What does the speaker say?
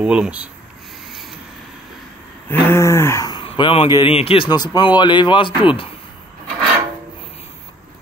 Rola, moço. Põe a mangueirinha aqui, senão você põe o óleo aí e vaza tudo.